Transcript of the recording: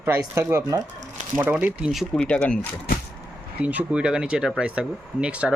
Price থাকবে আপনার মোটামুটি 320 টাকার নিচে, 320 টাকার নিচে এটার প্রাইস থাকবে। নেক্সট আরও।